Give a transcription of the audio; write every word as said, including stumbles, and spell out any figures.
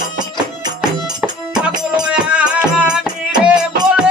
পাগল আমি রে বলে।